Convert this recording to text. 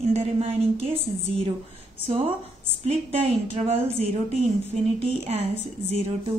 In the remaining case 0. So split the interval 0 to infinity as 0 to